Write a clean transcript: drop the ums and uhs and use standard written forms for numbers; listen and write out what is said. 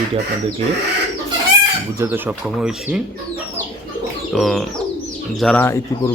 আপনাদেরকে বুঝাতে সক্ষম হয়েছি। তো যারা ইতিপূর্বে।